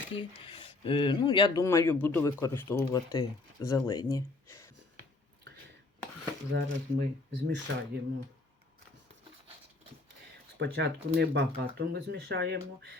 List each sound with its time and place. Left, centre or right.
0.1 s speech: left
6.5 s speech: right
10.6 s speech: right